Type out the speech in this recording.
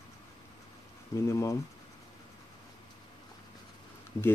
Minimum gain.